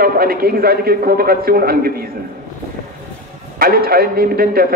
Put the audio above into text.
Auf eine gegenseitige Kooperation angewiesen. Alle Teilnehmenden der